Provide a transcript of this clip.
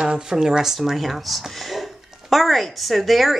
from the rest of my house. All right, so there